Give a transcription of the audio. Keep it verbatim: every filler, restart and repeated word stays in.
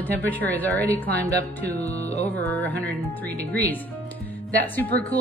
The temperature has already climbed up to over a hundred and three degrees. That super cool.